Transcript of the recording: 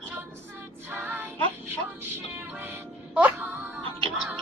โอ๊ย